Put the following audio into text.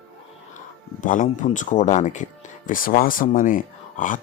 బలం పుంజుకోవడానికి, విశ్వాసం అనే.